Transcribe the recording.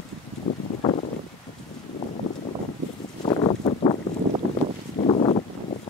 (no speech)